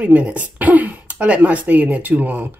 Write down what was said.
3 minutes. I let mine stay in there too long.